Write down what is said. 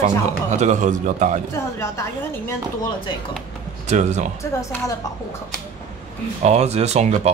方盒，它这个盒子比较大一点。这盒子比较大，因为里面多了这个。这个是什么？这个是它的保护壳。哦，直接送一个保。